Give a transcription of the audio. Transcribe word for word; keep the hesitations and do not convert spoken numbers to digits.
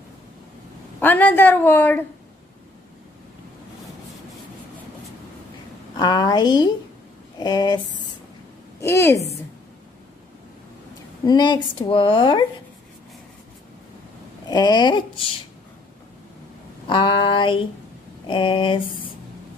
Another word. I S is. Next word. H I S.